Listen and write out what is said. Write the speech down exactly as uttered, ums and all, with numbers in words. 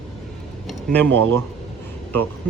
Немало. Так.